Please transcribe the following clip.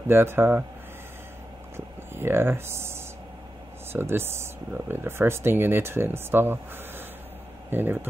Data. Yes. So this will be the first thing you need to install. You need to